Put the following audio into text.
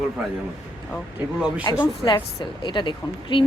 প্রাইসের মধ্যে। ওকে। এগুলো অবিশ্বাস্য। একদম ফ্ল্যাট সেল। এটা দেখুন, ক্রিম।